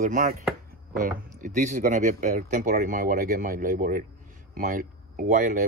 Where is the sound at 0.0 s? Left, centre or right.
Right.